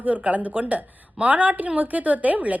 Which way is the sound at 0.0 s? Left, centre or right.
Right.